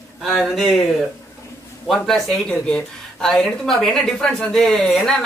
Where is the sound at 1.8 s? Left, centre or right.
Centre.